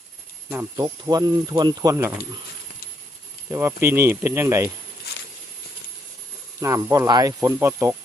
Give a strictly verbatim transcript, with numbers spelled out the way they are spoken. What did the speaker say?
น้ำตกทวนทวนทวนแล้วครับ แต่ว่าปีนี้เป็นยังไง น้ำบ่หลายฝนบ่ตก